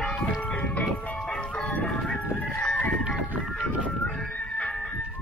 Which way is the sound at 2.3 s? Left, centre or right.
Left.